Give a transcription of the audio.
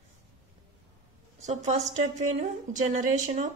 So first step ಏನು? Generation of